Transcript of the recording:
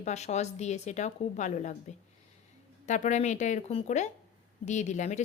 বা সস দিয়ে, সেটাও খুব ভালো লাগবে। তারপরে আমি এটা এরকম করে দিয়ে দিলাম। এটা।